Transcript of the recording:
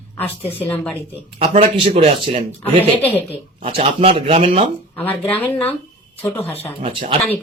আসতেছিলাম বাড়িতে। আপনারা কিসে করে আসছিলেন? আমরা হেঁটে হেঁটে। আচ্ছা, আপনার গ্রামের নাম? আমার গ্রামের নাম ছোট হাসান। আচ্ছা।